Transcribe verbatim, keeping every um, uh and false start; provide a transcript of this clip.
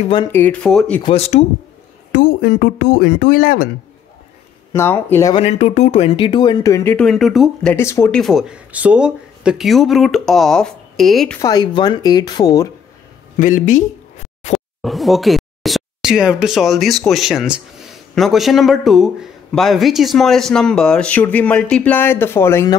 one eight four equals to two into two into eleven. Now eleven into two, twenty-two, and twenty-two into two, that is forty-four. So the cube root of eight five one eight four will be four. Okay, so you have to solve these questions. Now question number two, by which smallest number should we multiply the following number?